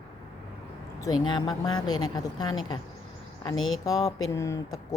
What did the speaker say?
สวยงามมากๆเลยนะคะ ทุกท่านเนี่ยค่ะ อันนี้ก็เป็นตะกรุด